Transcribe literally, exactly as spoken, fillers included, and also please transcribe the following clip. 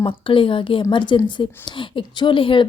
ಮಕ್ಕಳಿಗಾಗಿ emergency actually ಹೇಳ.